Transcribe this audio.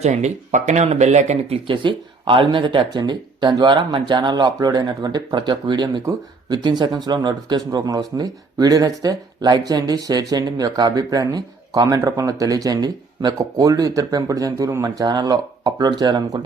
చేయండి. పక్కనే ఉన్న బెల్ ఐకాన్ని క్లిక్ చేసి ఆల్ మీద ట్యాప్ చేయండి. దాని ద్వారా మన ఛానల్లో అప్లోడ్ అయినటువంటి ప్రతి ఒక్క వీడియో మీకు విత్ ఇన్ సెకండ్స్లో నోటిఫికేషన్ రూపంలో వస్తుంది. వీడియో నచ్చితే లైక్ చేయండి, షేర్ చేయండి, మీ యొక్క అభిప్రాయాన్ని కామెంట్ రూపంలో తెలియచేయండి. మీ యొక్క కోళ్ళు, ఇతర పెంపుడు జంతువులు మన ఛానల్లో అప్లోడ్ చేయాలనుకుంటే.